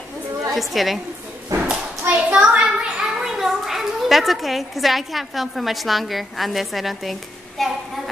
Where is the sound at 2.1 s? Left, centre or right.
Centre.